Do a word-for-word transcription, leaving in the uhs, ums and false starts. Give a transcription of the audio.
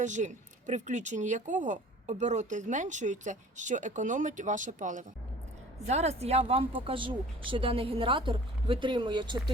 Режим, при включенні якого обороти зменшуються, що економить ваше паливо. Зараз я вам покажу, що даний генератор витримує чотири.